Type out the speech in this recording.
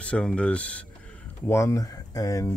Cylinders 1 and